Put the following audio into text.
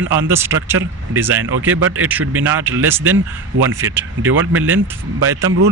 On the structure design, okay, but it should be not less than 1 feet. Development length by thumb rule.